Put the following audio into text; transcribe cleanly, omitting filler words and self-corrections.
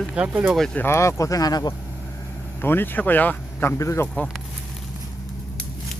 잘 끌려오고 있어요. 아, 고생 안 하고. 돈이 최고야. 장비도 좋고.